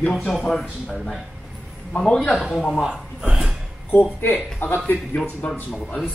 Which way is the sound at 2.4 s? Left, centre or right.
Centre.